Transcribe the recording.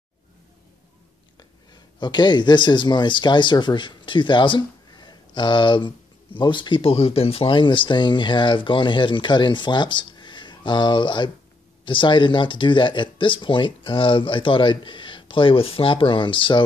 Okay, this is my Skysurfer 2000. Most people who've been flying this thing have gone ahead and cut in flaps. I decided not to do that at this point. I thought I'd play with flaperons. So